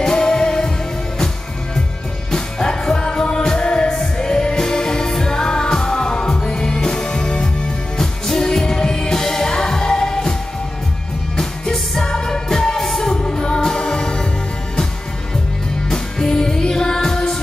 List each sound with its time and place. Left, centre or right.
0.0 s music: centre
2.3 s music: centre
11.3 s music: centre
13.2 s music: centre
15.9 s music: centre